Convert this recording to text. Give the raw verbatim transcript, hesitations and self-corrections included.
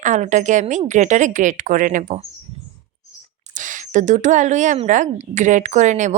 আলুটাকে আমি গ্রেটারে গ্রেট করে নেব। তো দুটো আলুই আমরা গ্রেট করে নেব।